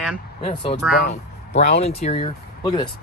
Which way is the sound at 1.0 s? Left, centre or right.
Left.